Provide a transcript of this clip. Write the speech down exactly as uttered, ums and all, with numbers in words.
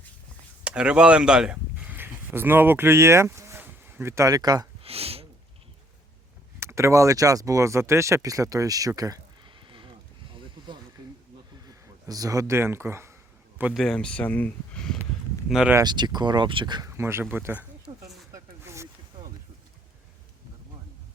Рибалим далі. Знову клює. Віталіка. Тривалий час було затища після тої щуки. З годинку. Подивимося. н- Нарешті коробчик може бути. Ну що там, так довго і чекали, що тут? Нормально.